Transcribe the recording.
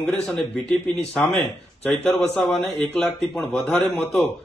કોંગ્રેસ અને બીટીપીની સામે ચૈતર વસાવાને 1 લાખથી પણ વધારે મતો.